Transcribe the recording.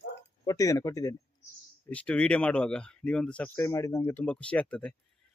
ಕೊಟ್ಟಿದ್ದೇನೆ ಕೊಟ್ಟಿದ್ದೇನೆ. ಇಷ್ಟು ವೀಡಿಯೋ ಮಾಡುವಾಗ ನೀವೊಂದು ಸಬ್ಸ್ಕ್ರೈಬ್ ಮಾಡಿ ನಮಗೆ ತುಂಬ ಖುಷಿ ಆಗ್ತದೆ.